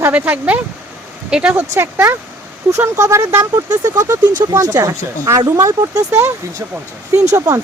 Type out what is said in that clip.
ভাবে থাকবে। এটা হচ্ছে একটা কুশন কভারের দাম পড়তেছে কত? 350। আর রুমাল পড়তেছে 350। 350।